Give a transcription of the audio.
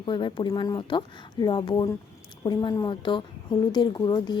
এবার পরিমাণ মতো লবণ, পরিমাণ মতো হলুদের গুঁড়ো দিয়ে।